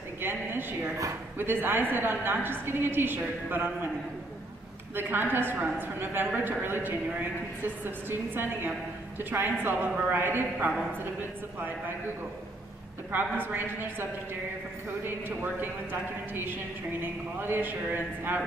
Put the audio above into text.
Again this year, with his eyes set on not just getting a t-shirt, but on winning. The contest runs from November to early January and consists of students signing up to try and solve a variety of problems that have been supplied by Google. The problems range in their subject area from coding to working with documentation, training, quality assurance, outreach,